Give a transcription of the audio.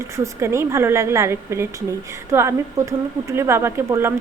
ফুচকা নেই, ভালো লাগলে আরেক প্লেট নেই। তো আমি প্রথমে পুটুলি বাবাকে বললাম।